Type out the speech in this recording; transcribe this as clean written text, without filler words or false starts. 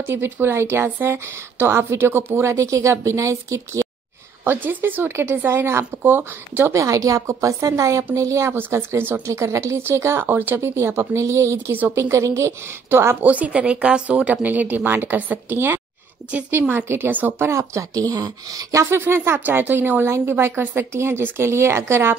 ही beautiful ideas हैं, तो आप वीडियो को पूरा देखिएगा बिना स्किप किए। और जिस भी सूट के डिज़ाइन आपको, जो भी आइडिया आपको पसंद आए अपने लिए, आप उसका स्क्रीनशॉट लेकर रख लीजिएगा। और जब भी आप अपने लिए ईद की शॉपिंग करेंगे तो आप उसी तरह का सूट अपने लिए डिमांड कर सकती हैं जिस भी मार्केट या शॉप पर आप जाती हैं। या फिर फ्रेंड्स आप चाहे तो इन्हें ऑनलाइन भी बाय कर सकती हैं, जिसके लिए अगर आप